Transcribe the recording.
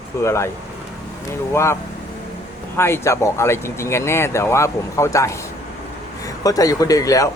คืออะไร ไม่รู้ว่า ไพ่จะบอกอะไรจริง ๆ กันแน่ แต่ว่าผมเข้าใจ เข้าใจอยู่คนเดียวอีกแล้ว